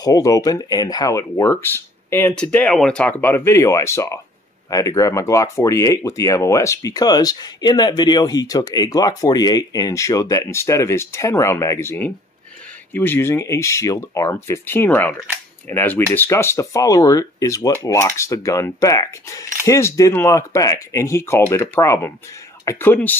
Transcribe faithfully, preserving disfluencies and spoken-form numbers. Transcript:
Cold open and how it works. And today I want to talk about a video I saw. I had to grab my Glock forty-eight with the M O S because in that video he took a Glock forty-eight and showed that instead of his ten round magazine, he was using a Shield Arm fifteen rounder. And as we discussed, the follower is what locks the gun back. His didn't lock back, and he called it a problem. I couldn't